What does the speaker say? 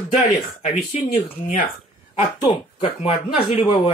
Далях, о весенних днях, о том, как мы однажды любовались.